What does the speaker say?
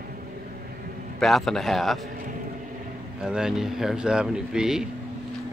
Bath and a half. And then here's Avenue B.